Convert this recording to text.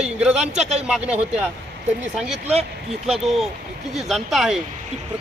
इंग्रजांच्या काही मागण्या होत्या. त्यांनी सांगितलं की इथली जी जनता आहे ती.